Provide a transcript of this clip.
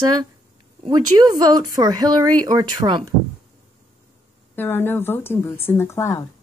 Would you vote for Hillary or Trump? There are no voting booths in the cloud.